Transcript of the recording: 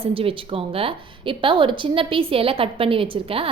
செஞ்சு வச்சுக்கோங்க. இப்போ ஒரு சின்ன பீஸ் இலை கட் பண்ணி வச்சுருக்கேன்.